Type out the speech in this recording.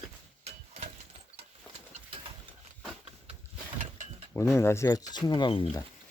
오늘 날씨가 춘춘가 봅니다.